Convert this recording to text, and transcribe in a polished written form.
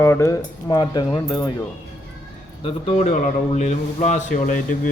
ഒരുപാട് മാറ്റങ്ങളുണ്ട് നോക്കിയോ. ഇതൊക്കെ തോടിയോളാട്ടോ. ഉള്ളിൽ നമുക്ക് പ്ലാസ്റ്റിക്.